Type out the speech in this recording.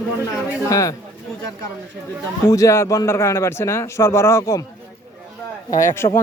হ্যাঁ, পূজার বন্যার কারণে বাড়ছে না, সরবরাহ কম। 150।